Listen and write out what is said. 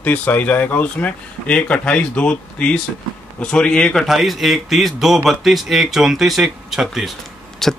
30 size आएगा उसमें, 1 28, 2 30, sorry 1 28, 1 30, 2 32, 1 34, 1 36।